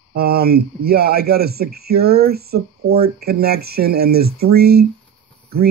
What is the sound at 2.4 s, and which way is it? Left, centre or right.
Speech, right.